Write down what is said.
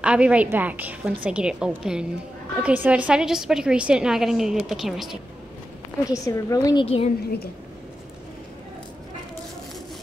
I'll be right back once I get it open. Okay, so I decided just to grease it. Now I gotta get the camera stick. Okay, so we're rolling again. Here we go.